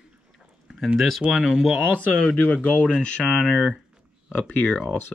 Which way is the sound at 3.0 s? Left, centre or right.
Left.